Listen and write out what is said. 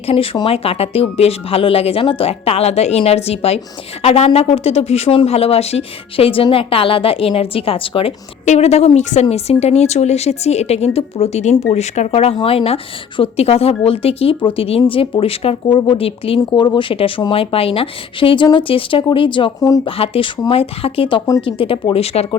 এখানে সময় কাটাতেও বেশ ভালো লাগে জানো তো, একটা আলাদা এনার্জি পাই। আর রান্না করতে তো ভীষণ ভালোবাসি, সেই জন্য একটা আলাদা এনার্জি কাজ করে। এবারে দেখো মিক্সার মেশিনটা নিয়ে চলে এসেছি। এটা কিন্তু প্রতিদিন পরিষ্কার করা হয় না, সত্যি কথা বলতে কি প্রতিদিন যে পরিষ্কার করব, ডিপ ক্লিন করব সেটা সময় পাই না। সেই জন্য চেষ্টা করি যখন হাতে সময় থাকে তখন কিন্তু এটা পরিষ্কার করে।